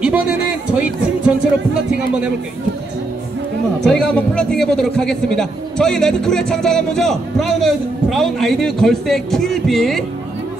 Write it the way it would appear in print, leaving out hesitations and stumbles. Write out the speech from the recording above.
이번에는 저희 팀 전체로 flirting 한번 해볼게요. 저희가 한번 flirting 해보도록 하겠습니다. 저희 레드크루의 창작 안무죠. 브라운 아이드 걸스의 Kill Bill.